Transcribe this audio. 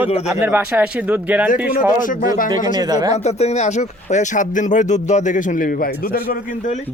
আপনার বাসায় এসে দুধ গ্যারান্টি সহ দর্শক ভাই দুধ দেখে নিয়ে যাবে। প্রান্ত থেকে আসুক, ওই 7 দিন ভরে দুধ দেওয়া দেখে শুনলিবি ভাই। দুধের গরু কিনতে হলে।